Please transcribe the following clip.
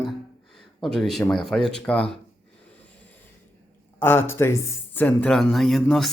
Oczywiście moja fajeczka. A tutaj jest centralna jednostka.